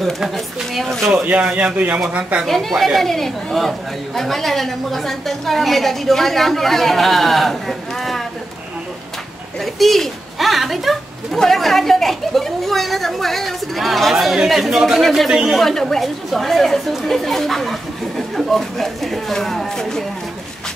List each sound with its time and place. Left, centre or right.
0.7 s a woman's voice: centre
1.2 s speech: right
1.5 s a woman's voice: centre
2.4 s a woman's voice: centre
9.8 s a woman's voice: centre